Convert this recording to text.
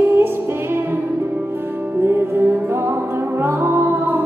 She's been living on the wrong.